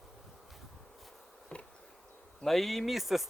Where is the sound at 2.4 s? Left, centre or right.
Centre.